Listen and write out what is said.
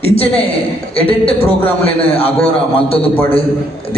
ಇಂಚನೆ ಎಡೆಡ್ಡೆ ಪ್ರೋಗ್ರಾಮ್ಲೇನು ಅಗೋರ ಮಲ್ತೊಂದು ಪಡು.